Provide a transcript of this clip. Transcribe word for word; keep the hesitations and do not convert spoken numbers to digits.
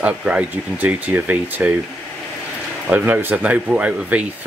Upgrade you can do to your V two. I've noticed I've now brought out a V three.